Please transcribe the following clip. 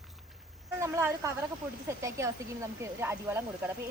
നമ്മൾ ആ ഒരു കവറൊക്കെ പൊടിച്ച് സെറ്റാക്കിയ അവസ്ഥയ്ക്ക് നമുക്ക് ഒരു അടിവളം കൊടുക്കണം. അപ്പോൾ